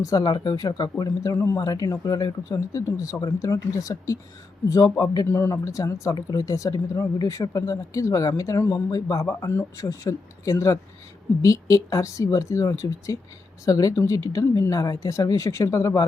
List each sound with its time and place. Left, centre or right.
0.0 s speech: left
5.3 s speech: left
9.4 s speech: left